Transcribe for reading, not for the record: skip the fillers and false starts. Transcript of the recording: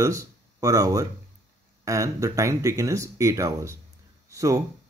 Per hour and the time taken is 8 hours. So